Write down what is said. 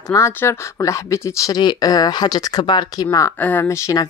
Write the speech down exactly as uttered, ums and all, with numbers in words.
طناجر، ولا حبيتي تشري آه، حاجات كبار كيما آه، machine.